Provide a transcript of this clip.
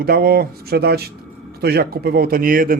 Udało sprzedać. Ktoś jak kupował, to nie jeden.